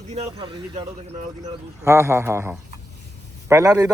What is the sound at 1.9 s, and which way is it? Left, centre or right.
Speech, centre.